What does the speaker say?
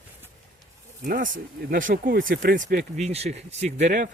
Нас на шовковиці, в принципі, як в інших всіх дерев,